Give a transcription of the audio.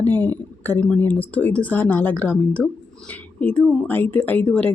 ಕರಿಮಣಿ ಅನ್ನಿಸ್ತು. ಇದು ಸಹ 4 ಗ್ರಾಮಿಂದು. ಇದು 5, 5.5.